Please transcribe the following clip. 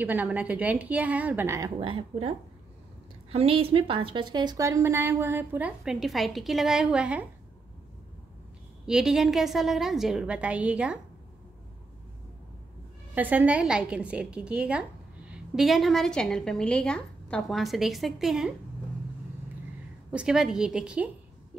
बना बना के ज्वाइंट किया है और बनाया हुआ है पूरा। हमने इसमें 5-5 का स्क्वायर में बनाया हुआ है पूरा, 25 टिक्की लगाया हुआ है। ये डिज़ाइन कैसा लग रहा है ज़रूर बताइएगा। पसंद आए like and share कीजिएगा। डिज़ाइन हमारे चैनल पर मिलेगा तो आप वहाँ से देख सकते हैं। उसके बाद ये देखिए।